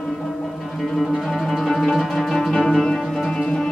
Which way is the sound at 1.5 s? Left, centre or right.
Centre.